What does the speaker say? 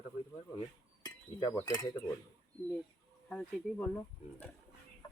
কথা কইতে পারবো আমি? যেটা বটে সেটা বলবো। বেশ, তাহলে সেটাই বলো। হুম।